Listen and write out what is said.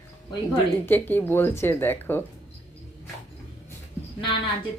ওই ঘরে। দিদিকে কি বলছে দেখো। না না।